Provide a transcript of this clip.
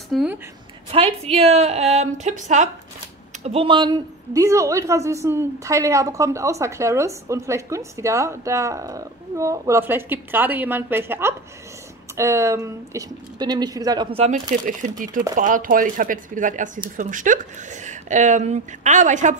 Falls ihr Tipps habt, wo man diese ultra süßen Teile herbekommt, außer Claris und vielleicht günstiger, da, ja, oder vielleicht gibt gerade jemand welche ab. Ich bin nämlich, wie gesagt, auf dem Sammeltrip. Ich finde die total toll. Ich habe jetzt, wie gesagt, erst diese 5 Stück. Aber ich habe